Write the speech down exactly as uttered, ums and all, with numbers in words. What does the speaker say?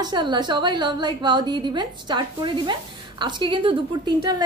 মাশাআল্লাহ, সবাই love like wow দিয়ে দিবেন, স্টার্ট করে দিবেন। আজকে কিন্তু দুপুর তিনটার।